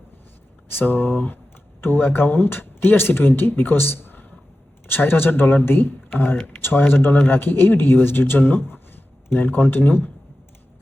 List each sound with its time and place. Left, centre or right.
0.7 s speech: left